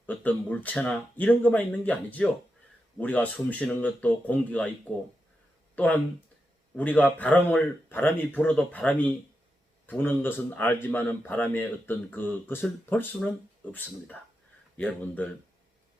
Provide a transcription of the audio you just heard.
어떤 물체나 이런 것만 있는 게 아니죠. 우리가 숨 쉬는 것도 공기가 있고 또한 우리가 바람이 불어도 바람이 부는 것은 알지만은 바람의 어떤 그것을 볼 수는 없습니다. 여러분들.